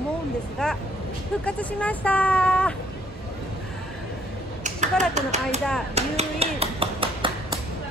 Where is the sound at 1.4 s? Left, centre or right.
Centre.